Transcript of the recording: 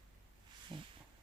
นี่